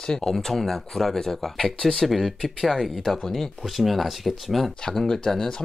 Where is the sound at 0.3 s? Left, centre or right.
Centre.